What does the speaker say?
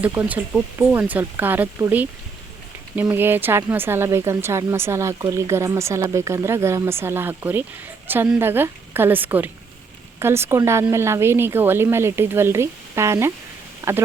ಅದಕ್ಕೊಂದು ಸ್ವಲ್ಪ ಉಪ್ಪು, ಒಂದು ಸ್ವಲ್ಪ ಖಾರದ ಪುಡಿ, ನಿಮಗೆ ಚಾಟ್ ಮಸಾಲ ಬೇಕಂದ್ರೆ ಚಾಟ್ ಮಸಾಲ ಹಾಕೋರಿ, ಗರಂ ಮಸಾಲ ಬೇಕಂದ್ರೆ ಗರಂ ಮಸಾಲ ಹಾಕೋರಿ. ಚಂದಾಗ ಕಲಸ್ಕೋರಿ. ಕಲಸ್ಕೊಂಡಾದ್ಮೇಲೆ ನಾವೇನೀಗ ಒಲೆ ಮೇಲೆ ಇಟ್ಟಿದ್ವಲ್ರಿ ಪ್ಯಾನ್, ಅದ್ರ.